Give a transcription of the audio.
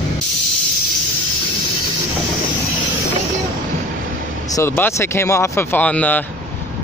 Thank you. So the bus I came off of on the